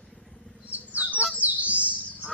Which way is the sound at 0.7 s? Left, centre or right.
Right.